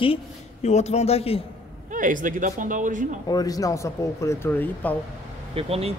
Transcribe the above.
E o outro vai andar aqui. É, esse daqui dá pra andar original. O original, só pôr o coletor aí, pau. Porque quando